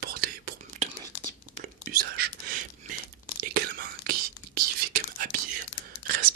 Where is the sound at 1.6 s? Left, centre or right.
Right.